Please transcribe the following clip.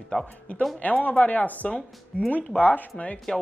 Então é uma variação muito baixa, né, que